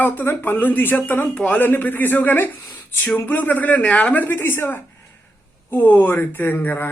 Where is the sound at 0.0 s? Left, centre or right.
Left.